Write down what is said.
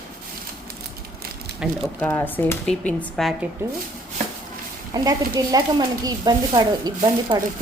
And ఒక safety pins packet. And అక్కడికి వెళ్ళాక మనకి ఇబ్బంది.